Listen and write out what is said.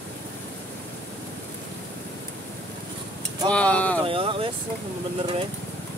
Wah. Percaya wes bener wes.